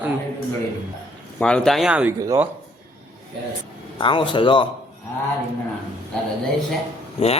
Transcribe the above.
મારું તો અહીંયા આવી ગયું તો. આવું છે જો. હા, રીંગણાનું. તારે દહીં છે? હે.